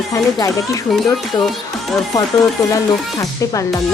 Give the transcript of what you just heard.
এখানে জায়গাটি সুন্দর, তো ফটো তোলার লোভ ছাড়তে পারলাম না।